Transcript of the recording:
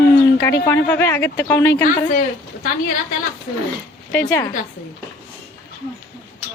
গাড়ি কনে পাবে? আগের থেকে কম নাই কেন তাহলে? তাই যা। আছে।